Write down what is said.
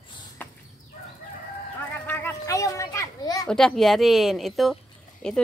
Makan, makan, ayo makan. Udah biarin, itu.